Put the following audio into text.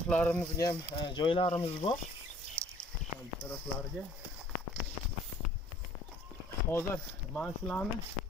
Taraflarimizga ham joylarimiz bor. Bu taraflarga. Hozir mana shularni.